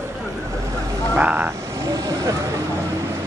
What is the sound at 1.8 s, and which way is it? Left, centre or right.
Vehicle, right.